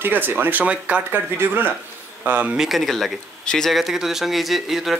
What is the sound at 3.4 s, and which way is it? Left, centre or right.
Speech, centre.